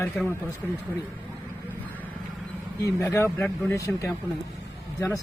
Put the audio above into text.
కార్యక్రమాన్ని పురస్కరించుకొని ఈ mega blood donation క్యాంపును జన.